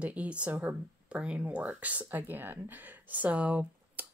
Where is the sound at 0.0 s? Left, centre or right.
Centre.